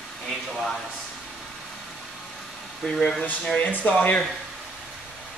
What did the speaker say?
Angel eyes. Pretty revolutionary install here.